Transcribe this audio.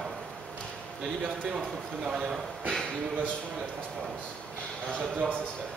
La liberté, l'entrepreneuriat, l'innovation et la transparence. Alors j'adore ces slides.